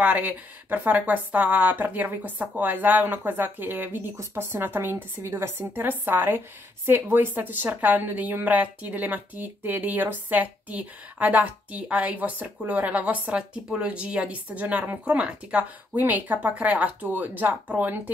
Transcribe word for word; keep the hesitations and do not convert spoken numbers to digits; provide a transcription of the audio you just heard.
Fare, per fare questa, per dirvi questa cosa, è una cosa che vi dico spassionatamente se vi dovesse interessare. Se voi state cercando degli ombretti, delle matite, dei rossetti adatti ai vostri colori, alla vostra tipologia di stagione armocromatica, WeMakeup ha creato già pronte.